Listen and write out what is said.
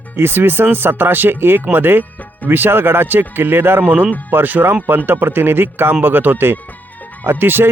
इसवी सन 1701मध्ये विशाळगडाचे किल्लेदार म्हणून परशुराम पंतप्रतिनिधी काम बघत होते. अतिशय.